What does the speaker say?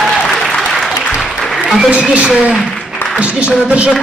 А точніше на держаку.